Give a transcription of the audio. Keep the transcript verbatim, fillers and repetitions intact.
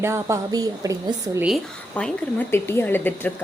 பாவி அப்படின்னு சொல்லி பயங்கரமாக திட்டி அழுதுட்டு இருக்கா.